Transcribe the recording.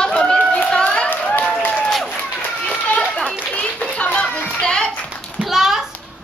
For Miss Gita. It's not easy to come up with steps plus.